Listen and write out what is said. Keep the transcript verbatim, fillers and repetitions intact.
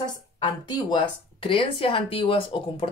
Antiguas, creencias antiguas o comportamientos.